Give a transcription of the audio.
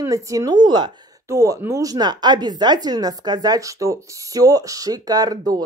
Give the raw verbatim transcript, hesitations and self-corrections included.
Натянула, то нужно обязательно сказать, что все шикардос.